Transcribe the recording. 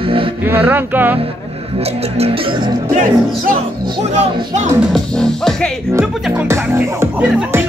¿Quién arranca? 3, 2, 1, va. Ok, te voy a contar que no. Tienes estilo.